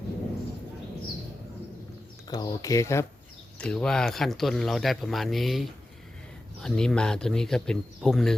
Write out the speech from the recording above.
ก็โอเคครับ ถือว่าขั้นต้นเราได้ประมาณนี้ อันนี้มาตัวนี้ก็เป็นพุ่มหนึ่ง